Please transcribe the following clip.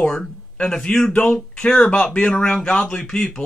And if you don't care about being around godly people,